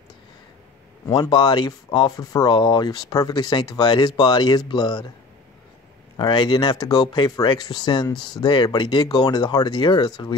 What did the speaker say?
One body offered for all. He was perfectly sanctified. His body, his blood. All right, he didn't have to go pay for extra sins there, but he did go into the heart of the earth, as we